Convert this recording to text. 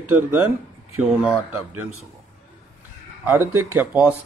Greater than Q naught அப்படின்னு சொல்லுவோம். அடுத்து கெப்பாசிட்டன்ஸ்.